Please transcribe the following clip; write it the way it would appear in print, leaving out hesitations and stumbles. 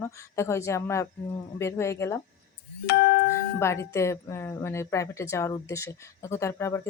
দেখো এই যে আমরা বের হয়ে গেলাম বাড়িতে, মানে প্রাইভেটে যাওয়ার উদ্দেশ্যে। দেখো তারপর আবার।